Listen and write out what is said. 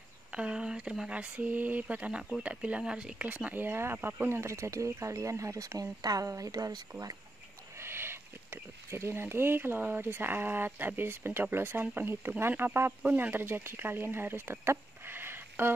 Terima kasih buat anakku, tak bilang harus ikhlas nak ya, apapun yang terjadi kalian harus mental, itu harus kuat gitu. Jadi nanti kalau di saat habis pencoblosan, penghitungan, apapun yang terjadi kalian harus tetap.